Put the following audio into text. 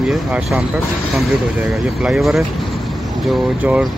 ये आज शाम तक कंप्लीट हो जाएगा। ये फ्लाईओवर है जो।